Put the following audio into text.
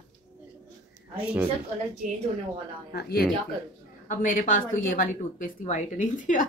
Colour change होने वाला है। हाँ, ये क्या करूं? अब मेरे पास तो ये वाली टूथपेस्ट थी, वाइट नहीं थी।